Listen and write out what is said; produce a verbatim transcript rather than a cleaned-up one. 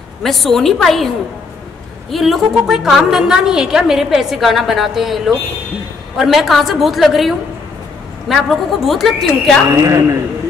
मैं सो नहीं पाई हूँ। ये इन लोगों को कोई काम धंधा नहीं है क्या? मेरे पे ऐसे गाना बनाते हैं ये लोग, और मैं कहाँ से भूत लग रही हूँ? मैं आप लोगों को भूत लगती हूँ क्या? नहीं, नहीं।